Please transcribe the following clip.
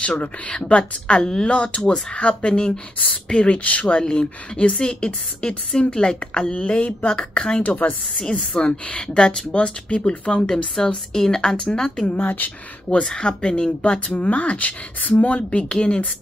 But a lot was happening spiritually. You see, it seemed like a layback kind of a season that most people found themselves in, and nothing much was happening. But March, small beginnings.